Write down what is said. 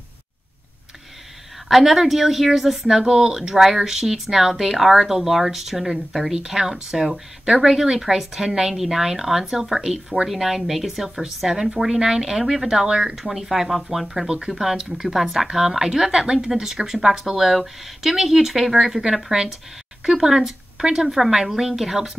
Another deal here is the Snuggle dryer sheets. Now, they are the large 230 count, so they're regularly priced $10.99, on sale for $8.49, mega sale for $7.49, and we have $1.25 off one printable coupons from coupons.com. I do have that linked in the description box below. Do me a huge favor if you're going to print coupons, print them from my link. It helps